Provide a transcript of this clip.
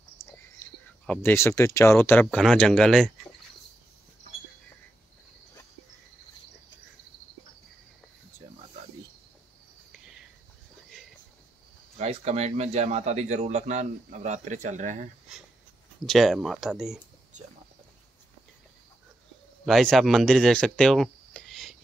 आप देख सकते हो चारों तरफ घना जंगल है। जय माता दी। गाइस कमेंट में जय माता दी जरूर लिखना, नवरात्रि चल रहे हैं। जय माता दी। जय माता दी। गाइस आप मंदिर देख सकते हो।